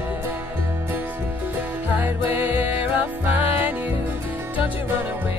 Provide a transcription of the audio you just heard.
Hide where I'll find you. Don't you run away.